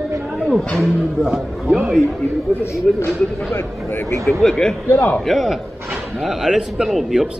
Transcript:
Anruf von Ihnen da. Ja, ich muss immer warten, weil wegen der Uhr, gell? Genau. Ja, na, alles im Talon. Ich hab's.